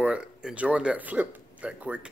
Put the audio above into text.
Enjoying that flip that quick.